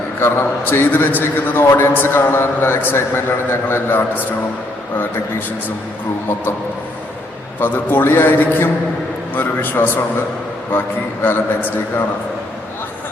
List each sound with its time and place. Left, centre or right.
0.2 s a man's voice: left
7.6 s a man's voice: left